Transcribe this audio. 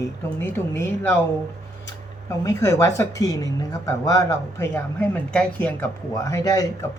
ตรงนี้เราไม่เคยวัดสักทีหนึ่งนะครับแต่ว่าเราพยายามให้มันใกล้เคียงกับหัวให้ได้กับ